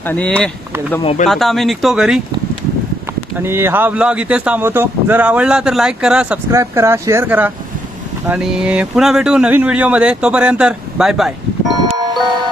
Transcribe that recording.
आणि एकदा मोबाईल. आता आम्ही निघतो घरी आणि हा व्लॉग इथेच थांबवतो. जर आवडला तर लाईक करा, सबस्क्राईब करा, शेअर करा आणि पुन्हा भेटू नवीन व्हिडिओमध्ये. तोपर्यंत बाय बाय.